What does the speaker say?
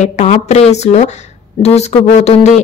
Top రేస్లో దూసుకుపోతుంది.